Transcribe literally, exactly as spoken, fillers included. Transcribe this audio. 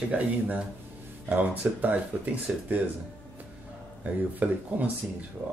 Chega aí, né? Aonde você tá? Ele falou, tem certeza? Aí eu falei, como assim? Ele falou,